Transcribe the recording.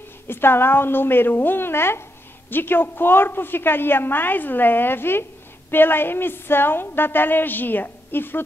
Está lá o número 1, né? De que o corpo ficaria mais leve pela emissão da telergia e